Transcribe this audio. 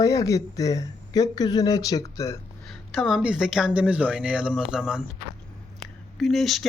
Havaya gitti. Gökyüzüne çıktı. Tamam, biz de kendimiz oynayalım o zaman. Güneş.